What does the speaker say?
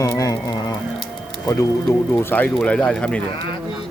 ก็ดูไซส์ดูอะไรได้นะครับนี่เนี่ย